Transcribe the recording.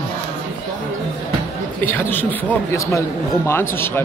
Ich hatte schon vor, erstmal einen Roman zu schreiben.